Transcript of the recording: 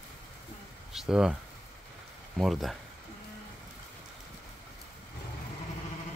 Что, морда?